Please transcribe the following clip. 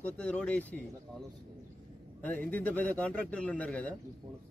కొత్త రోడ్ వేసి ఇంత ఇంత పెద్ద కాంట్రాక్టర్లు ఉన్నారు కదా.